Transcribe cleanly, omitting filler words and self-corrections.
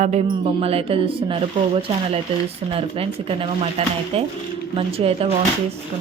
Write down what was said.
భీమ్ బొమ్మలు అయితే చూస్తున్నారు, పోగో ఛానల్ అయితే చూస్తున్నారు ఫ్రెండ్స్. ఇక్కడనేమో మటన్ అయితే మంచిగా అయితే వాష్ చేసుకున్నారు.